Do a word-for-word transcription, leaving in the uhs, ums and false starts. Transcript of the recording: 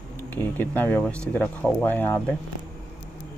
कि कितना व्यवस्थित रखा हुआ है यहाँ पे।